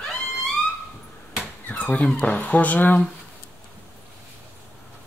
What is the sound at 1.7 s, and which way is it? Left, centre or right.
Speech, left.